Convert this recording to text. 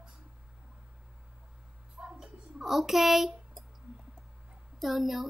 Okay. Don't know.